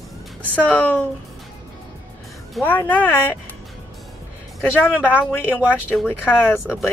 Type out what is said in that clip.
So why not? Because y'all remember I went and washed it with Kaza, but